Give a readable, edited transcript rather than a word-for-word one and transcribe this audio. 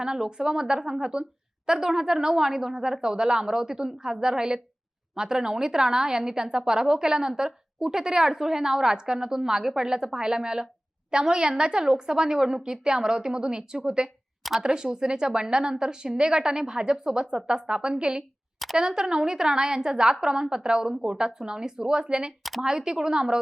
लोकसभा मतदारसंघातून तर 2009 आणि 2014ला अमरावतीतून खासदार राहिलेत. मात्र नवनीत राणा यांनी त्यांचा पराभव केल्यानंतर कुठेतरी अडसूळ हे नाव राजकारणातून मागे पडल्याचं पाहायला मिळालं. त्यामुळे यंदाच्या लोकसभा निवडणुकीत ते अमरावतीमधून इच्छुक होते. मात्र शिवसेनेच्या बंडानंतर शिंदे गटाने भाजपसोबत सत्ता स्थापन केली. त्यानंतर नवनीत राणा यांच्या जात प्रमाणपत्रावरून कोर्टात सुनावणी सुरू असल्याने महायुतीकडून अमरावती.